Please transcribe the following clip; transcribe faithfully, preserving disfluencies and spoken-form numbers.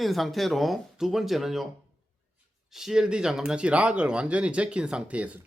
상태로 두 번째는요, CLD 잠금장치 lock을 완전히 제킨 상태에서.